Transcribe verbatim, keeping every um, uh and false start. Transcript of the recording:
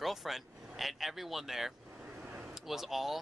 Girlfriend, and everyone there was all.